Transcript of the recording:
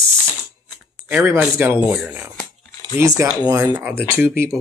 Everybody's got a lawyer now. He's got one. The two people